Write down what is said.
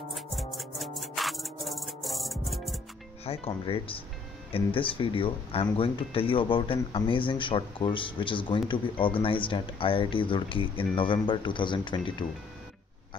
Hi comrades, in this video I am going to tell you about an amazing short course which is going to be organized at IIT Roorkee in November 2022.